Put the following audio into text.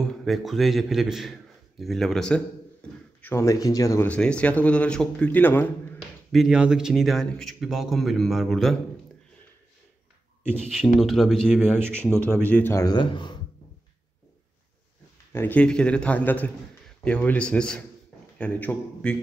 Ve kuzey cepheli bir villa burası. Şu anda ikinci yatak odasındayız. Yatak odaları çok büyük değil ama bir yazlık için ideal. Küçük bir balkon bölümü var burada. İki kişinin oturabileceği veya üç kişinin oturabileceği tarzda. Yani keyfi kederi tadilatı yapabilirsiniz. Yani çok büyük.